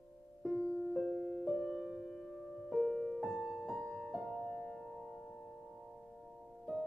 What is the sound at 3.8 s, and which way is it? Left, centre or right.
Music, centre.